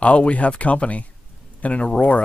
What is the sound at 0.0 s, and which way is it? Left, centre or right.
Speech, left.